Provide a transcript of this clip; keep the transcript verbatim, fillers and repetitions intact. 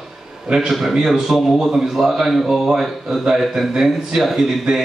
Reče premijer u svom uvodnom izlaganju ovaj, da je tendencija ili ideja.